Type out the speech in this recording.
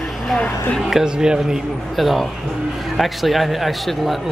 Because we haven't eaten at all. Actually, I should let